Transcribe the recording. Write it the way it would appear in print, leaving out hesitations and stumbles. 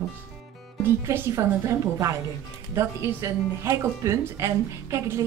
Die kwestie van de drempelwaarde, dat is een heikel punt. En kijk, het